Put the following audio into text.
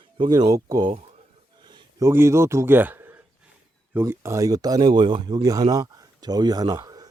여기는 없고, 여기도 두 개. 여기, 아, 이거 따내고요. 여기 하나, 저 위에 하나.